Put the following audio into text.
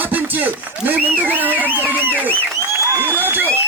స్థాపించి మీ ముందుకు రావడం జరిగింది. ఈరోజు.